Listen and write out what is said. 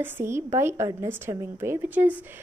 Sea by Ernest Hemingway, which is